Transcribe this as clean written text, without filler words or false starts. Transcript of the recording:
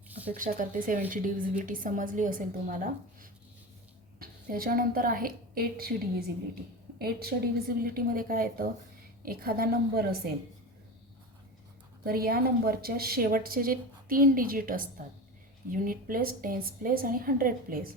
अपेक्षा करते सेवनची डिव्हिजिबिलिटी समजली असेल तुम्हाला. त्याच्यानंतर आहे एटची डिव्हिजिबिलिटी. एटच्या डिव्हिजिबिलिटीमध्ये काय येतं? एखादा नंबर असेल तर या नंबरच्या शेवटचे जे तीन डिजिट असतात, unit place, tense place आणि हंड्रेड प्लेस.